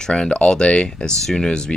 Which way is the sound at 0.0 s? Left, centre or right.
Centre.